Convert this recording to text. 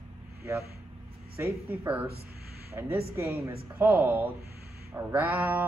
Yep, safety first. And this game is called Around.